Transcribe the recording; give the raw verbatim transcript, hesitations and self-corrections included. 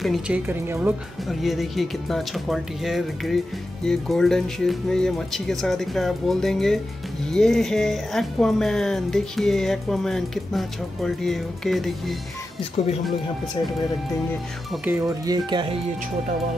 के नीचे ही करेंगे हम लोग। और ये देखिए कितना अच्छा क्वालिटी है, ये गोल्डन शेप में ये मच्छी के साथ दिख रहा है, बोल देंगे ये है एक्वामैन। देखिए एक्वामैन कितना अच्छा क्वालिटी है। ओके देखिए इसको भी हम लोग यहाँ पे साइड में रख देंगे। ओके और ये क्या है, ये छोटा वाला।